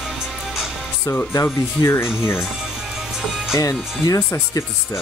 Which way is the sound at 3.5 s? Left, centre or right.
Left.